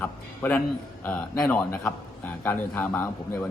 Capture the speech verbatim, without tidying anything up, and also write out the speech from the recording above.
ครับเพราะฉะนั้นแน่นอนนะครับการเดินทางมาของผมในวัน